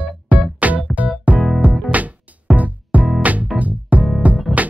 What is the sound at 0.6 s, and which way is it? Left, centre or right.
Music, right.